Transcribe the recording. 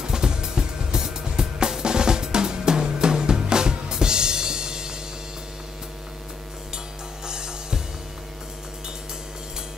(no speech)